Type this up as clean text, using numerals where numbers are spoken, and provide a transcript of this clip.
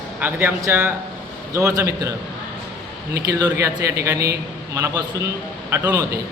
अगदी आमच्या जवळचा मित्र निखिल दोरगे याचं या ठिकाणी मनापासून आठवण होते.